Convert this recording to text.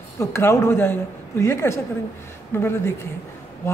तो क्राउड हो जाएगा, तो ये कैसे करेंगे? मैं बोले देखिए।